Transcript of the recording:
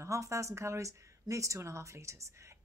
2,500 calories, needs 2.5 litres.